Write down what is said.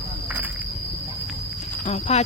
เอาพา